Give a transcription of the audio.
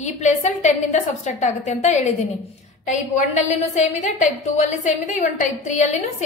ಈ ಪ್ಲೇಸ್ ಅಲ್ಲಿ 10 ಇಂದ ಸಬ್ಸ್ಟ್ರಾಕ್ಟ್ ಆಗುತ್ತೆ ಅಂತ ಹೇಳಿದೀನಿ. ಟೈಪ್ 1 ಅಲ್ಲಿನೂ ಸೇಮ್ ಇದೆ, ಟೈಪ್ 2 ಅಲ್ಲಿ ಸೇಮ್ ಇದೆ, ಇವನ್ ಟೈಪ್ 3 ಅಲ್ಲಿನೂ.